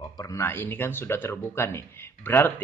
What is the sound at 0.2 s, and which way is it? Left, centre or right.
Speech, left.